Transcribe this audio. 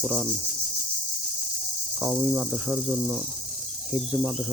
কোরআন কওমি মাদ্রাসার জন্য, হিফজ মাদ্রাসার।